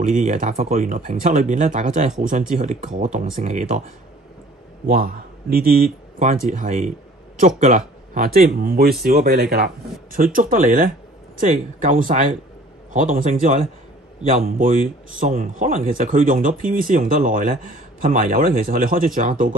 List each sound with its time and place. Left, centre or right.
0.0 s speech: right
4.8 s a man's voice: right